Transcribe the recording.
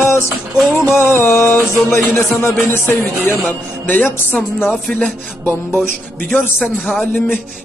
Olmaz, zorla yine sana beni sev diyemem. Ne yapsam nafile, bomboş, bir görsen halimi.